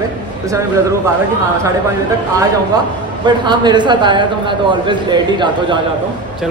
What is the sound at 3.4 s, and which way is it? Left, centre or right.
A man's voice, centre.